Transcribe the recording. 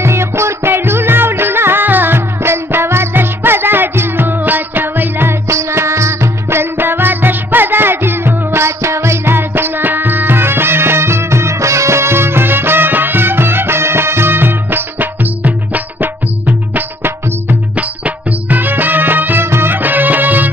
خور کلونه ولونه، نن د واده شپه ده جینو واچوئ لاسونه، نن د واده شپه ده جینو واچوئ لاسونه.